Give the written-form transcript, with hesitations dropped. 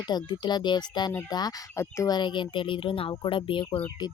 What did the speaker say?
ತೆಗ್ದಿತ್ತಿಲ್ಲ ದೇವಸ್ಥಾನದ 10:30ಗೆ ಅಂತ ಹೇಳಿದರು. ನಾವು ಕೂಡ ಬೇಗ ಹೊರಟಿದ್ವಿ.